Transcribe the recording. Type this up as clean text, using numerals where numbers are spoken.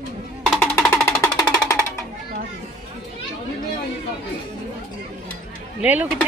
ले लो कितने।